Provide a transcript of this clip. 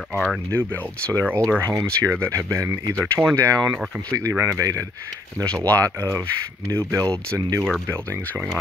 Are new builds. So there are older homes here that have been either torn down or completely renovated, and there's a lot of new builds and newer buildings going on.